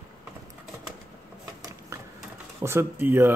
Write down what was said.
We'll set the